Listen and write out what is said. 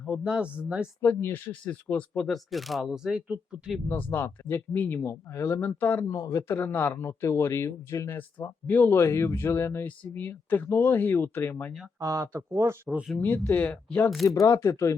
Одна з найскладніших сільськогосподарських галузей. Тут потрібно знати, як мінімум, елементарну ветеринарну теорію бджільництва, біологію бджолиної сім'ї, технології утримання, а також розуміти, як зібрати той